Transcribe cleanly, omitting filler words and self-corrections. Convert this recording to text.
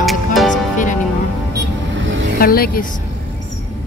The car doesn't fit anymore. Her leg is.